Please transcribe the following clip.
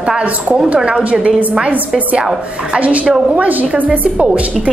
Como tornar o dia deles mais especial? A gente deu algumas dicas nesse post e tem